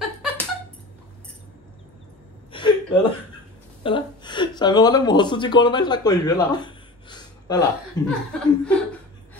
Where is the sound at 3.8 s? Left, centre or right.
Centre.